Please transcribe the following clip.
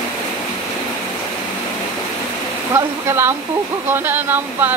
Gua harus pakai lampu kok, kalau nggak nampak.